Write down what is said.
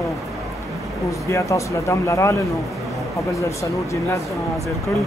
اوس بیا تاسو له دم لراله، نو بل ځل څلور جنات حاضر کړي.